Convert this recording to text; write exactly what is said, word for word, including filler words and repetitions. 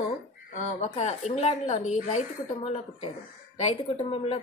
ఒక ఇంగ్లాండ్లోని రైతు కుటుంబంలో పుట్టాడు. రైతు కుటుంబంలో.